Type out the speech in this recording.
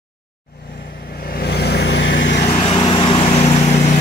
(no speech)